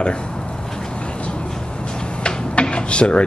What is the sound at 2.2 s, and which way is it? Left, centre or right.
Rub, left.